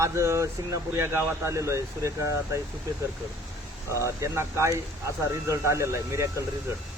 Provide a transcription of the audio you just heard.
आज शिंगणापूर या गावात आलेलो आहे सुरेखाताई सुपेकरकर. त्यांना काय असा रिझल्ट आलेला आहे, मिरॅकल रिझल्ट.